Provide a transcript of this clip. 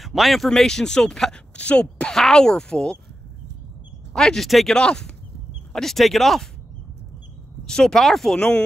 My information's so powerful, I just take it off. I just take it off. So powerful, no one